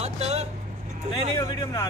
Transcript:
نہیں، نہیں، اوہ ویڈیو بنا۔